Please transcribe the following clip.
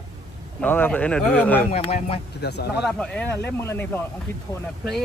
နော် ဒါဖျိးအဲၣ်န့ၣ်ဒုး မွဲ မွဲ မွဲ နီၢ်သးဖျိးအဲၣ် လၢမုၢ်လၢန့ၣ်ဖျိး အီကံထိန့ၣ် ဖျိး